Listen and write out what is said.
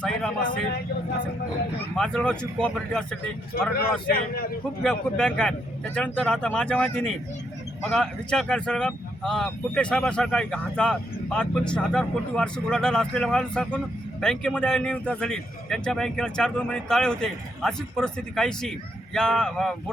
साईराम असेल, माजलगावची कोऑपरेटिव्ह असेल, ते मराठवाडा असेल, खूप खूप बँक आहेत. त्याच्यानंतर आता माझ्या माहितीने बघा, विचार करायचा कुठे साहेबासारखा एक हजार 5-25 हजार कोटी वार्षिक उलाढाल असलेल्या माणसाकडून बँकेमध्ये अनियमितता झाली. त्यांच्या बँकेला 4-2 महिने ताळे होते. अशीच परिस्थिती काहीशी या.